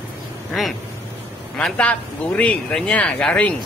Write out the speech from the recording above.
Mantap, gurih, renyah, garing.